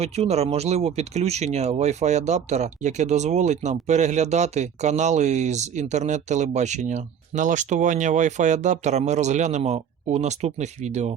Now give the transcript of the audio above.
Тюнера можливо підключення Wi-Fi адаптера, яке дозволить нам переглядати канали з інтернет-телебачення. Налаштування Wi-Fi адаптера ми розглянемо у наступних відео.